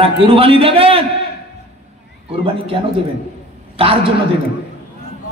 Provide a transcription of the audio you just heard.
কুরবানি দেবেন, কুরবানি কেন দেবেন? কার জন্য দেবেন?